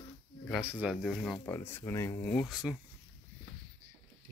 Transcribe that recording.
Graças a Deus não apareceu nenhum urso.